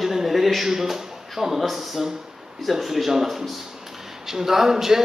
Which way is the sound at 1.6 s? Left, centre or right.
Centre.